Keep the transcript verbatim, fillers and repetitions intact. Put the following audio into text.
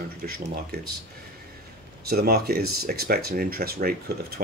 Traditional markets. So the market is expecting an interest rate cut of